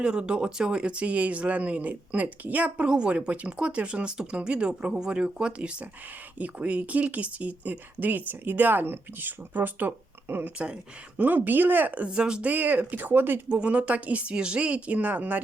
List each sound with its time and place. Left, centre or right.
0.0 s speech: centre; by 9.9 s right
10.4 s speech: right
11.2 s speech: right; by 12.5 s centre
12.5 s speech: right
13.5 s speech: right